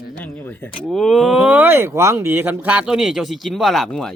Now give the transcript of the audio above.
ยังอยู่เลย โอ้ยของดีคันขาดตัวนี้เจ้าสิกินบ่ลาบงัว